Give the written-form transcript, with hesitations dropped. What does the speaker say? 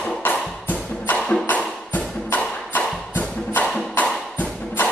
(no speech)